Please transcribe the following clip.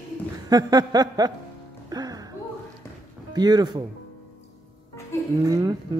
Beautiful.